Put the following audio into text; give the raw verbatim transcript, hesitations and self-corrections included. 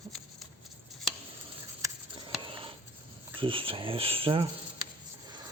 Czyszczę jeszcze.